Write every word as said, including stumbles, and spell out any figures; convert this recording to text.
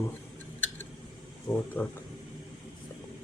Отак.